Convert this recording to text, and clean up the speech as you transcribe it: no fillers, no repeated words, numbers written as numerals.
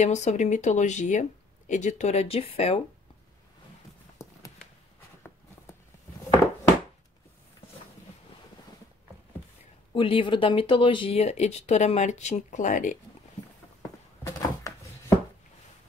Temos sobre mitologia, editora Difel. O Livro da Mitologia, editora Martin Claret.